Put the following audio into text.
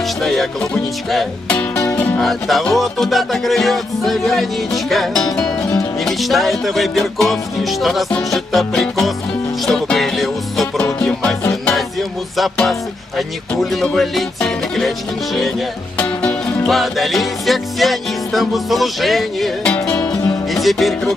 Клубничная клубничка. Оттого туда так рвется Вероничка. И мечтает В. Берковский, что насушит абрикоски, чтобы были у супруги Маси на зиму запасы, а Никулин Валентин и Клячкин Женя подались к сионистам в услужение. И теперь круг.